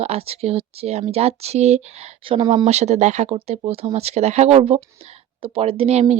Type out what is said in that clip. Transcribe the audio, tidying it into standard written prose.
আজকে হচ্ছে আমি যাচ্ছি সোনা মাম্মার সাথে দেখা করতে, প্রথম আজকে দেখা করব। তো পরের দিনে আমি।